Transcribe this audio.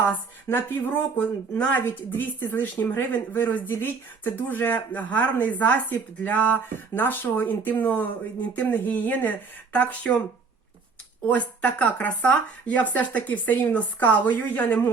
На півроку навіть 200 з лишнім гривень ви розділіть. Це дуже гарний засіб для нашого інтимної гігієни. Так що ось така краса. Я все ж таки все рівно з кавою. Я не можу.